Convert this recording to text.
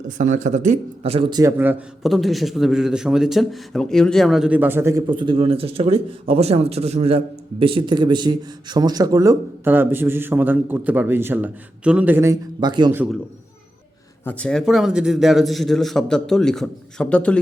সানার খাতাটি। আশা করছি আপনারা প্রথম থেকে শেষ পর্যন্ত ভিডিওটিতে সময় দিচ্ছেন এবং এই অনুযায়ী আমরা যদি বাসা থেকে প্রস্তুতি গ্রহণের চেষ্টা করি, অবশ্যই আমাদের ছোটো সময়রা বেশি থেকে বেশি সমস্যা করলেও তারা বেশি বেশি সমাধান করতে পারবে ইনশাল্লাহ। চলুন দেখে নেই বাকি অংশগুলো। আচ্ছা, এরপরে আমাদের যেটি দেওয়া রয়েছে সেটি হলো শব্দার্থ লিখন। শব্দার্থ।